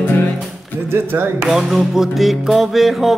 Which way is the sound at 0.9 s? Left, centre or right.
Right.